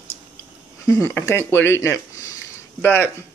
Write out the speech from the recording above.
I can't quit eating it. But